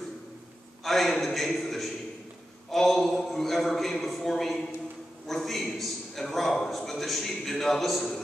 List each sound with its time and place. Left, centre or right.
0.8 s a man's voice: centre